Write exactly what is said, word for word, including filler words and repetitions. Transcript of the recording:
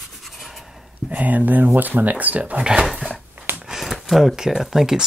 And then what's my next step? Okay, I think it's